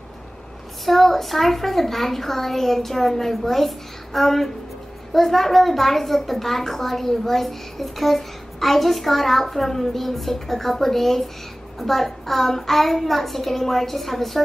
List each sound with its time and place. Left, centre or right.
0.8 s a woman's voice: centre